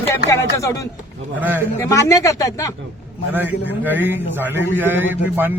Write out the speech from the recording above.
करायचं सोडून ते मान्य करतायत ना. नाही, दीर्घाई झालेली आहे, मी मान्य.